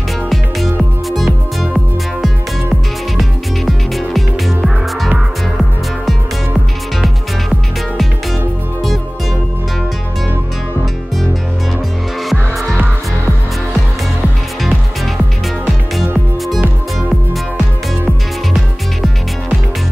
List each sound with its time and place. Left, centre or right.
1.1 s music: centre
5.6 s music: centre